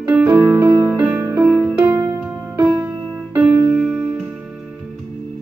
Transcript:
(no speech)